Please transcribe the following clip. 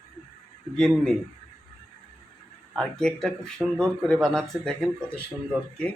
গিন্নি। আর কেকটা খুব সুন্দর করে বানাচ্ছে, দেখেন কত সুন্দর কেক।